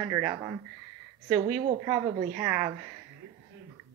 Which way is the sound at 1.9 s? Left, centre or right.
Centre.